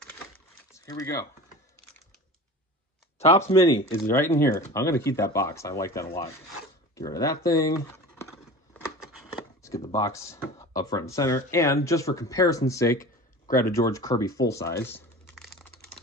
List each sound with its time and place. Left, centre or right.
0.7 s speech: centre
3.4 s speech: left
4.0 s speech: centre
9.8 s speech: centre
12.9 s a sound: left
13.7 s speech: centre